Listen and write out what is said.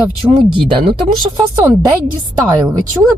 Чому діда? Ну тому що фасон daddy style. Ви чули?